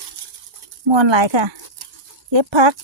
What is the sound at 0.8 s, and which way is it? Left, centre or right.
Speech, right.